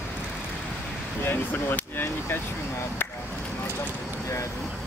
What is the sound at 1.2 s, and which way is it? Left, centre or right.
Speech, left.